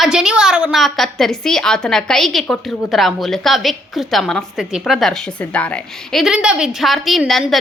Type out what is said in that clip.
ಆ ಜನಿವಾರವನ್ನ ಕತ್ತರಿಸಿ ಆತನ ಕೈಗೆ ಕೊಟ್ಟಿರುವುದರ ಮೂಲಕ ವಿಕೃತ ಮನಸ್ಥಿತಿ ಪ್ರದರ್ಶಿಸಿದ್ದಾರೆ. ಇದರಿಂದ ವಿದ್ಯಾರ್ಥಿ ನಂದನ್.